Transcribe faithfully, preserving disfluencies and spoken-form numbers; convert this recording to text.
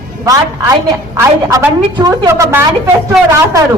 What I అవన్నీ చూసి ఒక మేనిఫెస్టో రాశారు.